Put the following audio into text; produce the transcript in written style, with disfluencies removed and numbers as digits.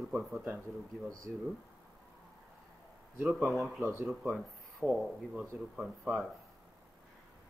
0.4 times 0 give us 0. 0.1 plus 0.4 give us 0.5.